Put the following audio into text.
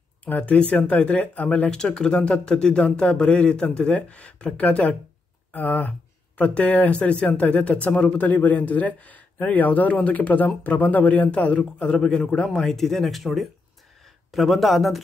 ತಿಳಿಸಿ ಅಂತ ಇದ್ರೆ. ಆಮೇಲೆ ನೆಕ್ಸ್ಟ್ ಕೃದಂತ ತದ್ದಿದ್ದ ಅಂತ ಬರೆಯಿರಿ ಅಂತಿದೆ. ಪ್ರಖ್ಯಾತಿ ಪ್ರತ್ಯಯ ಹೆಸರಿಸಿ ಅಂತ ಇದೆ. ತತ್ಸಮ ರೂಪದಲ್ಲಿ ಬರಿ ಅಂತಿದ್ರೆ ಯಾವುದಾದ್ರೂ ಒಂದಕ್ಕೆ ಪ್ರಬಂಧ ಬರಿ ಅಂತ ಅದರ ಬಗ್ಗೆನೂ ಕೂಡ ಮಾಹಿತಿ ಇದೆ. ನೆಕ್ಸ್ಟ್ ನೋಡಿ, ಪ್ರಬಂಧ ಆದ ನಂತರ.